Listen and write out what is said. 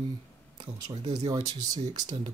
Oh, sorry, there's the I2C extender.